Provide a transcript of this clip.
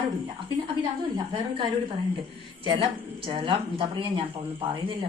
പിന്നെ അതുമല്ല, വേറൊരു കാര്യം കൂടി പറയുന്നുണ്ട്. ചില ചില എന്താ പറയുക, ഞാൻ ഒന്നും പറയുന്നില്ല.